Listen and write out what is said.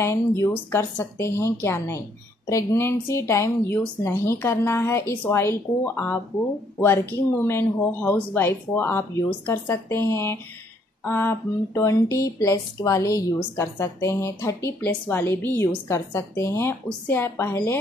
Time use कर सकते हैं क्या नहीं? Pregnancy time use नहीं करना है इस ऑयल को। आप वर्किंग वुमेन हो, हाउस वाइफ हो, आप यूज़ कर सकते हैं। आप 20+ वाले यूज़ कर सकते हैं, 30+ वाले भी यूज़ कर सकते हैं। उससे पहले।